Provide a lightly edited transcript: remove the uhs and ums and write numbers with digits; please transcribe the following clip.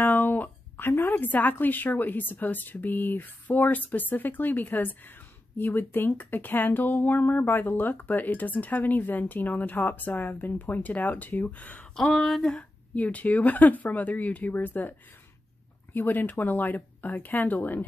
Now, I'm not exactly sure what he's supposed to be for specifically, because you would think a candle warmer by the look, but it doesn't have any venting on the top, so I have been pointed out to on YouTube from other YouTubers that you wouldn't want to light a candle in.